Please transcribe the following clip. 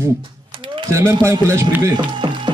Vous. Ce n'est même pas un collège privé.